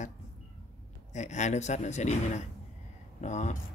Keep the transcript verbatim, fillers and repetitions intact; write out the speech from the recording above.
Đấy, hai lớp sắt nó sẽ đi như này. Đó.